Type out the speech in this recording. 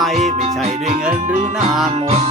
ไม่ใช่ด้วยเงินหรือนางมน